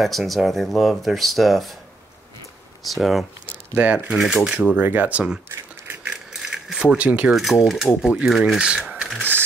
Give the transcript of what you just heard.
Texans are. They love their stuff. So that and the gold jewelry. I got some 14 karat gold opal earrings.